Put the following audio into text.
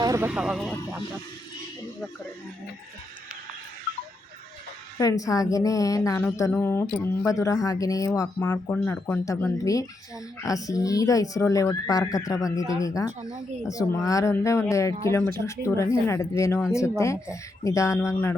ಇರ್ಬೇಕು ಅವಾಗ camera. Friends, ಹಾಗೆಯೇ ನಾನು ತನು ತುಂಬ ದೂರ ಹಾಗೆಯೇ ವಾಕ್ ಮಾಡ್ಕೊಂಡು ನಡ್ಕೊತ ಬಂದ್ವಿ. ಸೀದಾ ಇಸ್ರೋ ಲೇಔಟ್ ಪಾರ್ಕ್ ಹತ್ರ ಬಂದಿದ್ದೀವಿ ಈಗ. ಸುಮಾರು ಅಂದರೆ ಒಂದು 2 ಕಿಲೋಮೀಟ್ರಷ್ಟು ದೂರನೇ ನಡೆದ್ವೇನೋ ಅನಿಸುತ್ತೆ. ನಿಧಾನವಾಗಿ.